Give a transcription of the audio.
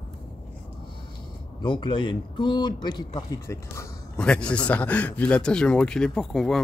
Donc là, il y a une toute petite partie de faite. Ouais, c'est ça. Vu la tâche, je vais me reculer pour qu'on voit.